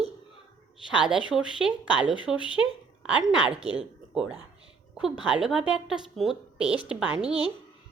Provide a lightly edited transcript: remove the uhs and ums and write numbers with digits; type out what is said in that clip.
সাদা সর্ষে, কালো সর্ষে আর নারকেল কোড়া। খুব ভালোভাবে একটা স্মুথ পেস্ট বানিয়ে।